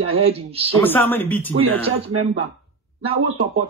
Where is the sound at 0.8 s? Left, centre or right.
Centre.